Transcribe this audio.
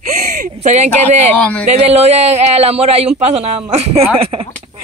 Sabían que desde el odio al amor hay un paso nada más. ¿Ah?